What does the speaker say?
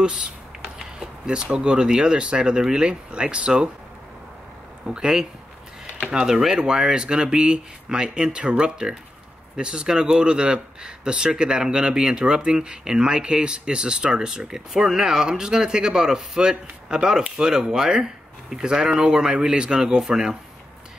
This will go to the other side of the relay, like so. Okay. Now the red wire is going to be my interrupter. This is going to go to the circuit that I'm going to be interrupting. In my case, it's the starter circuit. For now, I'm just going to take about a foot of wire because I don't know where my relay is going to go for now.